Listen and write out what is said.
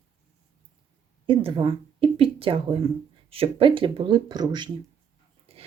І 2. І підтягуємо, щоб петлі були пружні.